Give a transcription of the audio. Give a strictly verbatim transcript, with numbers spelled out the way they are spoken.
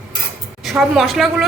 সব মশলাগুলো।